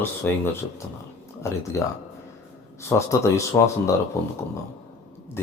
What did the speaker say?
స్వయంగా చెప్తున్నారు. ఆ రీతిగా స్వస్థత విశ్వాసం ద్వారా పొందుకుందాం.